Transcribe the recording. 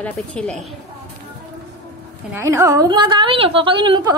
Malapit sila eh. Kinain. Oh, huwag mo agawin yun. Kakainin mo pa.